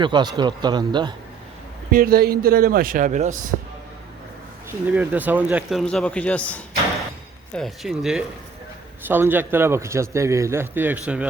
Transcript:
Yok askı rotlarında. Bir de indirelim aşağı biraz. Şimdi bir de salıncaklarımıza bakacağız. Evet, şimdi salıncaklara bakacağız levyeyle. Direksiyonu.